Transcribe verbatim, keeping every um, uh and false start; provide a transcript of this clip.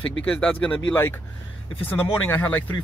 Because that's gonna be like, if it's in the morning, I had like three.